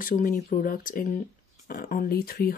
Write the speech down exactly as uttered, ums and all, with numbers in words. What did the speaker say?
So many products in uh, only three.